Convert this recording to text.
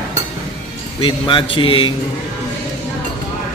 With matching.